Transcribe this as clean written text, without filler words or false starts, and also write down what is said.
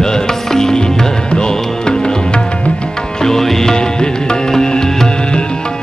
در سینه دارم، جای دل.